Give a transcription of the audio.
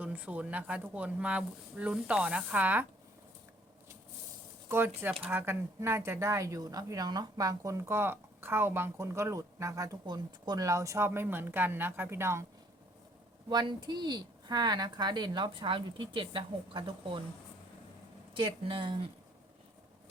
00 นะคะ ทุกคนมาลุ้นต่อนะคะ ก็จะพากันน่าจะได้อยู่เนาะพี่น้องเนาะบางคนก็เข้าบางคนก็หลุดนะคะ ทุกคนคนเราชอบไม่เหมือนกันนะคะ พี่น้อง วันที่ 5 นะคะ เด่นรอบเช้าอยู่ที่ 7 และ 6 ค่ะทุกคน 7 1